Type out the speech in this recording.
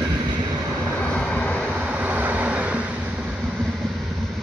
(no speech)